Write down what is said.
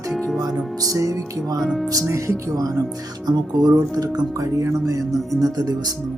ആരാധിക്കുവാനും സേവിക്കുവാനും സ്നേഹിക്കുവാനും നമുക്ക് ഓരോരുത്തർക്കും കഴിയണമേ എന്ന് ഇന്നത്തെ ദിവസം.